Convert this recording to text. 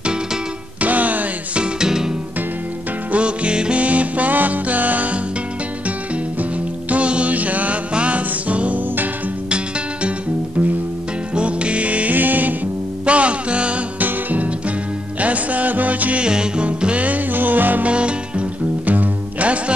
Mas o que me importa, tudo já passou. O que importa, essa noite encontrei o amor. Essa